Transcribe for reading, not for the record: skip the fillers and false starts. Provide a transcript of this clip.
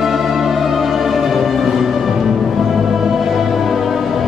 (no speech)